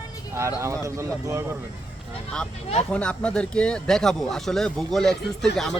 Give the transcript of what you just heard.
আর আমাদের জন্য দোয়া করবেন। এখন আপনাদেরকে দেখাবো আসলে গুগল অ্যাডসেন্স থেকে আমাদের।